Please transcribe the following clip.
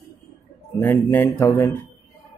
99,000।